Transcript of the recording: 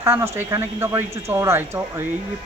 নষ্ট। এখানে কিন্তু আবার একটু চওড়া, এই।